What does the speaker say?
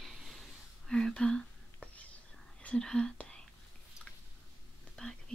Whereabouts is it hurting? The back of